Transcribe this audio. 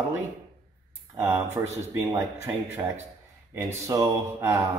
Versus being like train tracks. And so